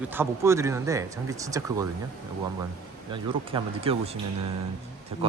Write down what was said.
다 못 보여드리는데 장비 진짜 크거든요. 이거 한번 이렇게 한번 느껴보시면은 될 것.